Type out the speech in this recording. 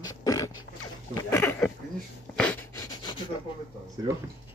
Конечно. Що ти там пам'ятав? Серйозно?